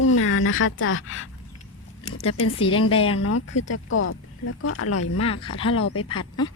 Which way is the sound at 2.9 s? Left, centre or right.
Centre.